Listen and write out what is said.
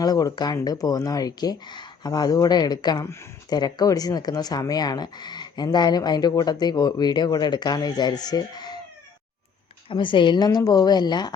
കൊടുക്കാനുണ്ട് പോകുന്ന വഴിക്ക്. അപ്പോൾ അതുകൂടെ എടുക്കണം. തിരക്ക് പിടിച്ച് നിൽക്കുന്ന സമയമാണ്. എന്തായാലും അതിന്റെ കൂട്ടത്തിൽ വീഡിയോ കൂടെ എടുക്കാമെന്ന് വിചാരിച്ച്. അപ്പോൾ സെയിലിനൊന്നും പോവുകയല്ല.